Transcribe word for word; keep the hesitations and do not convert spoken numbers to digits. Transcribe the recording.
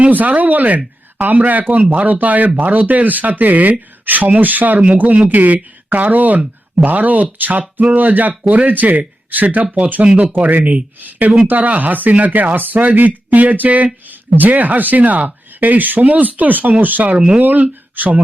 ইউনূস আরো বলেন, আমরা এখন ভারতায় ভারতের সাথে সমস্যার মুখোমুখি, কারণ ভারত ছাত্ররা যা করেছে সেটা পছন্দ করেনি এবং তারা হাসিনাকে আশ্রয় দিয়েছে, যে হাসিনা এই সমস্ত সমস্যার মূল। সমস্যা।